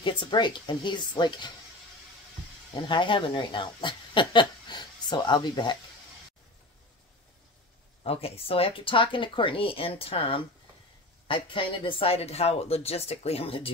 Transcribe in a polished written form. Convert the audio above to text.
Gets a break, and he's like in high heaven right now. So I'll be back. Okay, so after talking to Courtney and Tom, I've kind of decided how logistically I'm going to do.